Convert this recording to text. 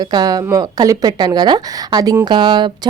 కలిపి పెట్టాను కదా, అది ఇంకా.